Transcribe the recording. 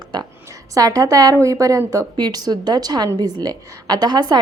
साठा तयार होईपर्यंत पीठसुद्धा छान भिजले. आता हा